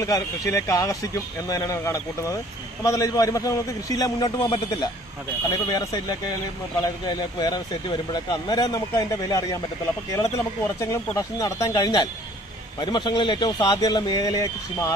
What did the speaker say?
കൃഷിയിലേക്ക് ആകർഷിക്കും എന്ന് തന്നെയാണ് കണക്കൂട്ടുന്നത്. മാത്രമല്ല, ഇപ്പോൾ വരും വർഷം നമുക്ക് കൃഷിയില്ല മുന്നോട്ട് പോകാൻ പറ്റത്തില്ല. കാരണം ഇപ്പോൾ വേറെ സ്റ്റേറ്റിലൊക്കെ പ്രളയത്തിലൊക്കെ വേറെ സ്റ്റേറ്റ് വരുമ്പോഴൊക്കെ അന്നേരം നമുക്ക് അതിന്റെ വില അറിയാൻ പറ്റത്തുള്ളൂ. അപ്പോൾ കേരളത്തിൽ നമുക്ക് കുറച്ചെങ്കിലും പ്രൊഡക്ഷൻ നടത്താൻ കഴിഞ്ഞാൽ വരും വർഷങ്ങളിൽ ഏറ്റവും സാധ്യതയുള്ള മേഖലയായി കൃഷി മാറും.